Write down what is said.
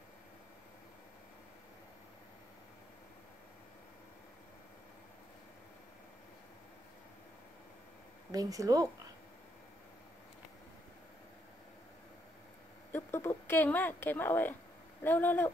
เบ่งสิลูก อึบอึบอึบ เก่งมาก เก่งมากเว้ย เร็วเร็วเร็ว